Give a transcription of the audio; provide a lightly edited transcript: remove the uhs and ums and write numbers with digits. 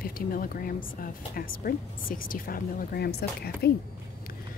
50 milligrams of aspirin, 65 milligrams of caffeine.